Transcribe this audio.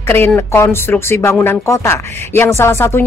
Kren konstruksi bangunan kota yang salah satunya.